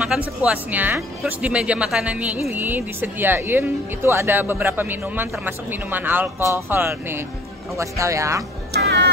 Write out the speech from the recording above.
Makan sepuasnya. Terus di meja makanannya ini disediain itu ada beberapa minuman, termasuk minuman alkohol nih. Aku kasih tahu ya.